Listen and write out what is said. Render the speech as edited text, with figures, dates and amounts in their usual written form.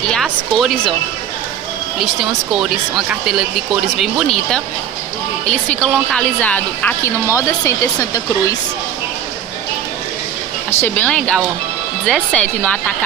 E as cores, ó. Eles têm umas cores, uma cartela de cores bem bonita. Eles ficam localizados aqui no Moda Center Santa Cruz. Achei bem legal, ó. 17 no atacado.